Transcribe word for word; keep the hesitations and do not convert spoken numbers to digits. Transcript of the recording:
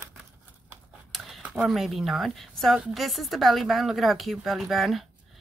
Or maybe not. So this is the belly band. Look at how cute belly band.